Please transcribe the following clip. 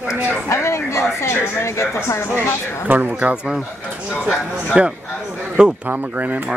I'm going to do the same. I'm going to get the Carnival Cosmo. Carnival Cosmo? Yeah. Oh, pomegranate.